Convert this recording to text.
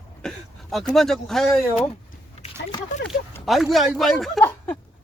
아, 그만 잡고 가야 해요. 아니, 잠깐만. 아이고야, 아이고, 아이고.